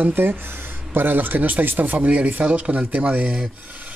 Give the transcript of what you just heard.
Para los que no estáis tan familiarizados con el tema de.